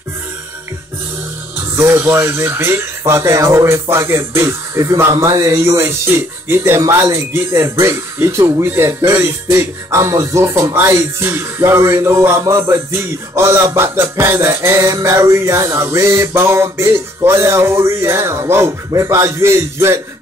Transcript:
Zo boys and bitch, fucking hoe and fucking bitch. If you my money, then you ain't shit. Get that molly and get that brick. Get you with that dirty stick. I'm a Zo from IET. You already know I'm a D. All about the panda and Mariana. Red bone bitch, call that hoe Rihanna. Whoa, when I jwet jwet.